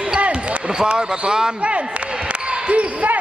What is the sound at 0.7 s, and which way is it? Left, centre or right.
Speech, right.